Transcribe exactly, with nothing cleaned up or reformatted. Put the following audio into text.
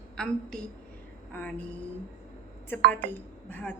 आमटी आणि चपाती, भात.